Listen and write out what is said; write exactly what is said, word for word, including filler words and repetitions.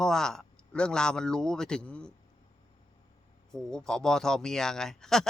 ราะว่าเรื่องราวมันรู้ไปถึง หูผบทเมียไง